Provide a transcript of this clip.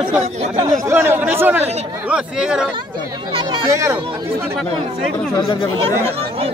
ఒక నిమిషం ఉండండి.